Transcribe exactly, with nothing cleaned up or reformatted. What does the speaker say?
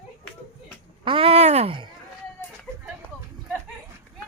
Ai.